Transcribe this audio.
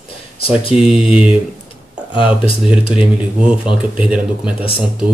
Só que a pessoa da diretoria me ligou falando que eu perderam a documentação toda.